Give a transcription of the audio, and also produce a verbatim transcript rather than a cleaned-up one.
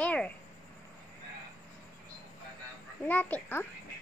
Where? Nothing, huh?